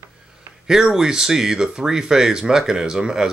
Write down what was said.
Here we see the three-phase mechanism as